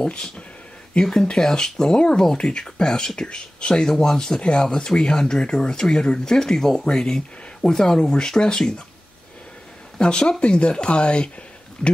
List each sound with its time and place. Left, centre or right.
0.0 s speech: left
9.9 s speech: left